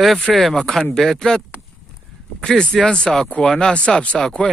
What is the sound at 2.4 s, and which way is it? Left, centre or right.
Speech, centre.